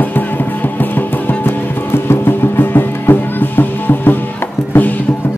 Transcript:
(no speech)